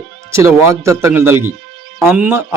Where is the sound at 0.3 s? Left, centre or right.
Centre.